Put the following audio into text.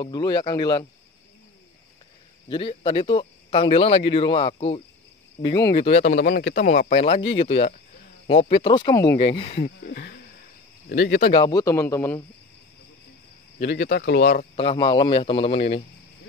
Dulu ya Kang Dilan. Jadi tadi tuh Kang Dilan lagi di rumah aku, bingung gitu ya teman-teman, kita mau ngapain lagi gitu ya. Ngopi terus kembung, geng. Jadi kita gabut teman-teman. Jadi kita keluar tengah malam ya teman-teman ini.